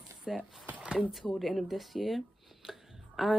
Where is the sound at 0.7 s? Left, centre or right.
Right.